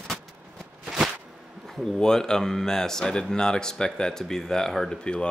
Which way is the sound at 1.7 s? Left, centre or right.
Centre.